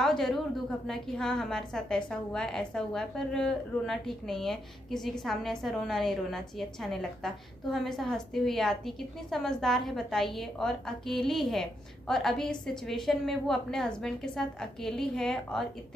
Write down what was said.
ज़रूर दुख अपना कि हाँ हमारे साथ ऐसा हुआ है, ऐसा हुआ है, पर रोना ठीक नहीं है, किसी के सामने ऐसा रोना नहीं रोना चाहिए, अच्छा नहीं लगता। तो हमेशा हंसती हुई आती, कितनी समझदार है बताइए, और अकेली है, और अभी इस सिचुएशन में वो अपने हस्बैंड के साथ अकेली है और इतने।